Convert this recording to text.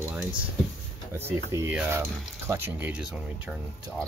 Lines. Let's see if the clutch engages when we turn to auto.